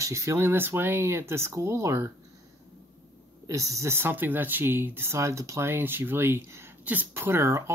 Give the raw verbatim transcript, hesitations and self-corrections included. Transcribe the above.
She feeling this way at the school, or is this something that she decided to play and she really just put her